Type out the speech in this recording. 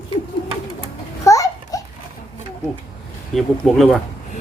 เฮ้ย โอ้เฮียปกๆเลยวะ